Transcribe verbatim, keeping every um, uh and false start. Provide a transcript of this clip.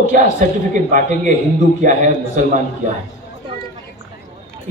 क्या सर्टिफिकेट बांटेंगे, हिंदू क्या है, मुसलमान क्या है।